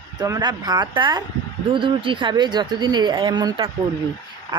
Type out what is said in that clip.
তোমরা ভাত আর দুধ রুটি খাবে যতদিন এমনটা করবে।